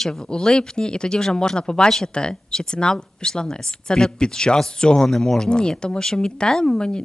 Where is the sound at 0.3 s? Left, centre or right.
Centre.